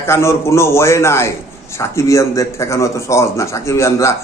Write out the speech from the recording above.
ঠেকানোর কোনো ওয়ে নাই। সাকিবিয়ানদের ঠেকানো এত সহজ না। সাকিবিয়ানরা।